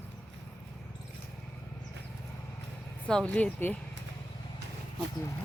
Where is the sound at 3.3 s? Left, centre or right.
Left.